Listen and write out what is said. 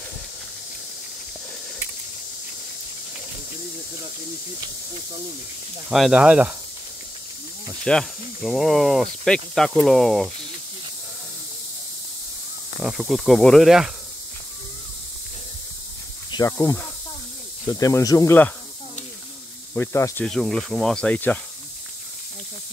Haida, haida. Așa, frumos, spectaculos. Am făcut coborârea. Și acum suntem în junglă. Uitați ce junglă frumoasă aici.